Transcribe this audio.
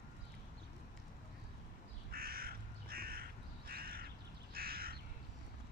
(no speech)